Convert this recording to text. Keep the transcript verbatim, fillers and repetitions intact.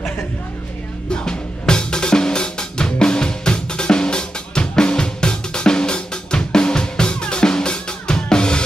Yeah.